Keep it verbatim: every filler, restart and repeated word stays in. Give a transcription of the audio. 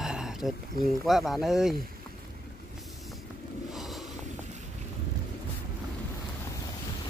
Tuyết nhiều quá bạn ơi.